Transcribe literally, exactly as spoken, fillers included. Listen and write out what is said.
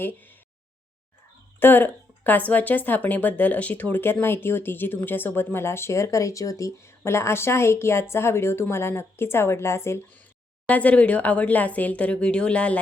तर कासवाच्या स्थापनेबद्दल अशी थोडक्यात माहिती होती जी तुमच्यासोबत मला शेअर करायची होती. मला आशा आहे की आजचा हा व्हिडिओ तुम्हाला नक्कीच आवडला असेल. मला जर व्हिडिओ आवडला असेल तर व्हिडिओला लाईक.